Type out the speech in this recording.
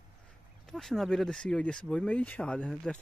Tô achando a beira desse olho desse boi meio inchada, né? Deve